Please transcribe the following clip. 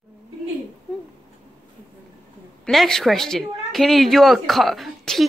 Next question. Can you do a